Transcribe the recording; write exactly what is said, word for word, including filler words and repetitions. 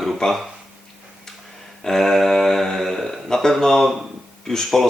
Grupa. Eee, na pewno już Polo.